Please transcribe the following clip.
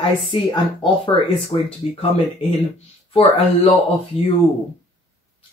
I see an offer is going to be coming in for a lot of you.